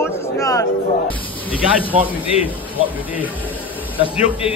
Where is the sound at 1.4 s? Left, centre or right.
Centre.